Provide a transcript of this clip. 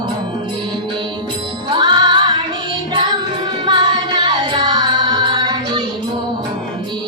ಮೋಹಿನಿ, ವಾಣಿ ಬ್ರಹ್ಮನ ರಾಣಿ ಮೋಹಿನಿ.